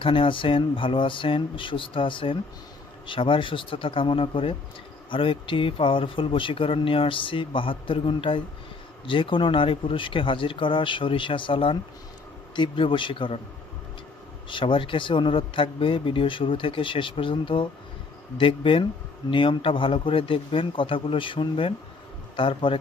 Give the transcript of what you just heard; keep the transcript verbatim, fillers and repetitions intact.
যেখানে আছেন ভালো আছেন, সুস্থ আছেন, সবার সুস্থতা কামনা করে আরও একটি পাওয়ারফুল বশীকরণ নিয়ে আসছি। বাহাত্তর ঘন্টায় যে কোনো নারী পুরুষকে হাজির করা সরিষা চালান তীব্র বশীকরণ। সবার কাছে অনুরোধ থাকবে, ভিডিও শুরু থেকে শেষ পর্যন্ত দেখবেন, নিয়মটা ভালো করে দেখবেন, কথাগুলো শুনবেন, তারপরে।